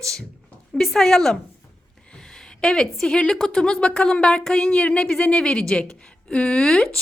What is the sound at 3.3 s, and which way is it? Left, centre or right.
Speech, centre.